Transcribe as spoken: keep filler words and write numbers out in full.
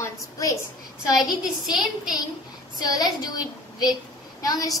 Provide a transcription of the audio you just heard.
Ones place. So I did the same thing. So let's do it with, now let's